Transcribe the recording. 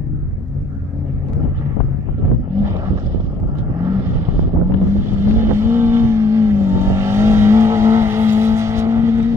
(no speech)